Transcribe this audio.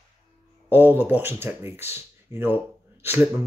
All the boxing techniques, you know, slipping.